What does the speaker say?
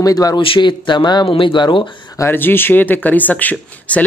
ઉમેદવારો છે એ તમામ ઉમેદવારો અરજી છે તે કરી શકશે.